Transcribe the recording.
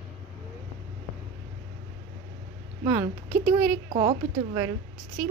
Mano, por que tem um helicóptero, velho? Sei.